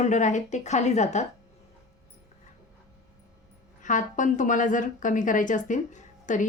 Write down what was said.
Shoulder आहेत ते खाली जातात. हात पण तुम्हाला जर कमी करायचे असतील तरी.